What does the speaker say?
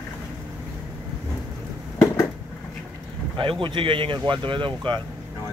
Hay un cuchillo ahí en el cuarto, vete a buscar. No.